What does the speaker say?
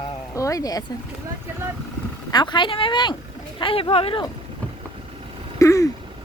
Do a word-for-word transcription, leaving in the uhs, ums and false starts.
โอ้ยแดดซะ เอาใครได้ไหมแม่งใครให้พ่อไหมลูก